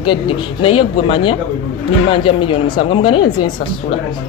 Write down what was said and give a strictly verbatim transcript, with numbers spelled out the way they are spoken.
Gedde naye gwe manya nimanja miliyoni musanvu, nga muga naye nze nsasula.